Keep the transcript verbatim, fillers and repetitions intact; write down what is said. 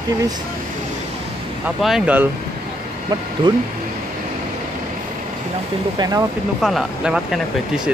Iki wis apa enggal medun sinang pintu kene apa pintu kana lewat kene bae dhisit.